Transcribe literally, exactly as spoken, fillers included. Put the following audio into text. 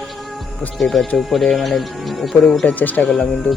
বুঝতেই পারছো, উপরে মানে উপরে ওঠার চেষ্টা করলাম কিন্তু।